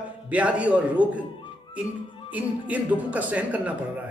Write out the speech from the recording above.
व्याधि और रोग, इन दुखों का सहन करना पड़ रहा है।